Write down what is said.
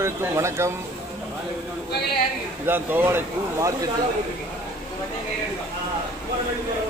வணக்கம். இதான் தோவாளை பூ மார்க்கெட்டு.